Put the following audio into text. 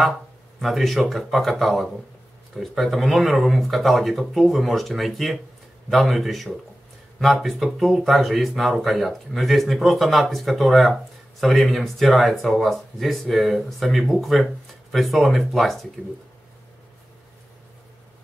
На трещотках по каталогу. То есть по этому номеру вы в каталоге Toptul вы можете найти данную трещотку. Надпись Toptul также есть на рукоятке. Но здесь не просто надпись, которая со временем стирается у вас. Здесь сами буквы впрессованы в пластик идут.